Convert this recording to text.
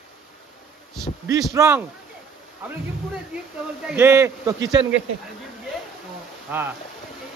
Be strong. आपले gift कुठे? Gift घे तो किचन घे. हा.